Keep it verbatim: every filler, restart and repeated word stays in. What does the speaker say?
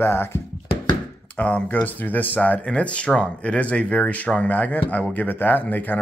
Back, um, goes through this side, and it's strong. It is a very strong magnet. I will give it that, and they kind of